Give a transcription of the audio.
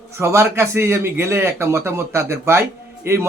সবার কাছেই আমি গেলে একটা মতামত তাদের পাই। এই।